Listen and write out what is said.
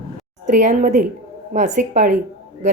स्त्रियांमधील मासिक पाळी.